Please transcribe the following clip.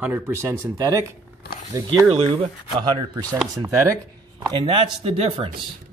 100% synthetic. The Gear Lube, 100% synthetic. And that's the difference.